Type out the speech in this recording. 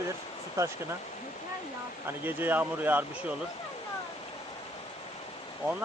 Su taşkını. Hani gece yağmur yağar, bir şey olur. Onlar